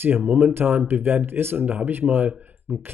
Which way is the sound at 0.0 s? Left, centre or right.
Right.